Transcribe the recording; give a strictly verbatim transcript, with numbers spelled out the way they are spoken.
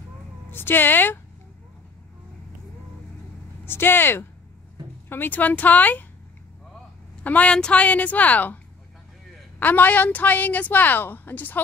Stu? Stu? Do you want me to untie? Am I untying as well? Am I untying as well? And just hold.